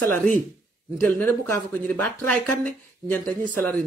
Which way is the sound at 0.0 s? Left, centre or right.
Centre.